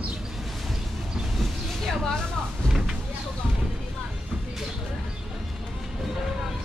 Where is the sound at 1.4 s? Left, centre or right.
Centre.